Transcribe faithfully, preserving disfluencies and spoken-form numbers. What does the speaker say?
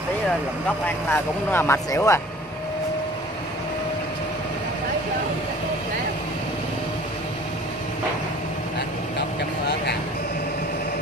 Tí lụm cốc ăn là cũng mệt xỉu rồi. Cốc chấm ớt à.